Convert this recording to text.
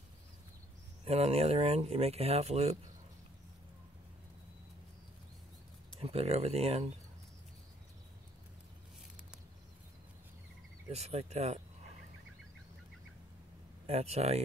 And on the other end, you make a half loop and put it over the end. Just like that. That's how you